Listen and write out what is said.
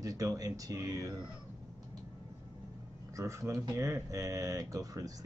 Just go into Jerusalem here and go for the